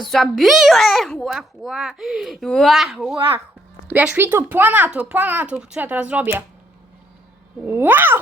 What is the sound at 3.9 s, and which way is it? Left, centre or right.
Speech, right.